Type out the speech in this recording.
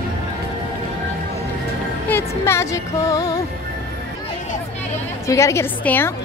It's magical. So we got to get a stamp.